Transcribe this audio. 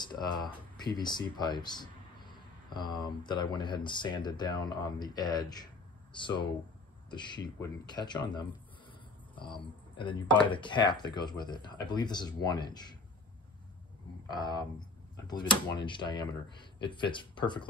PVC pipes that I went ahead and sanded down on the edge so the sheet wouldn't catch on them. And then you buy the cap that goes with it. I believe this is 1 inch. I believe it's 1 inch diameter. It fits perfectly.